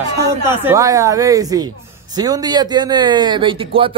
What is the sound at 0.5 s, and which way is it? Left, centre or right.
Speech, centre.